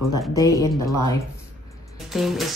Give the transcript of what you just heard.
That day in the life. Team is.